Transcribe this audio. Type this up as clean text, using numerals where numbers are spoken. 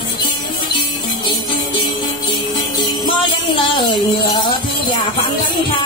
Mơ dân ơi, ngựa thư bia phán thân tha.